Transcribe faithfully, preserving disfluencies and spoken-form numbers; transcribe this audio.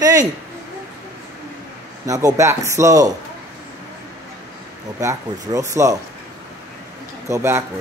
Thing. Now go back slow. Go backwards real slow. Go backwards.